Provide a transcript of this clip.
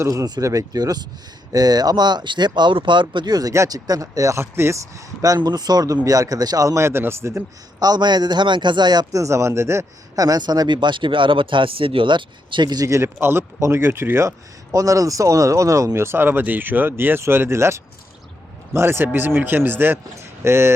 Uzun süre bekliyoruz. Ama işte hep Avrupa Avrupa diyoruz ya, gerçekten haklıyız. Ben bunu sordum bir arkadaşa, Almanya'da nasıl dedim. Almanya'da dedi hemen kaza yaptığın zaman dedi hemen sana bir başka bir araba tahsis ediyorlar. Çekici gelip alıp onu götürüyor. Onarılırsa onarılmıyorsa araba değişiyor diye söylediler. Maalesef bizim ülkemizde